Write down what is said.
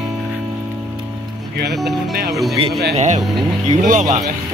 උගේ වැරද්දක් නෑ අපිට. උගේ නෑ, ඌ කිව්වා බං.